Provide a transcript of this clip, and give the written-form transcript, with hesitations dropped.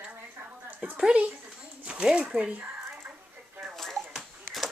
It's pretty. It's very pretty.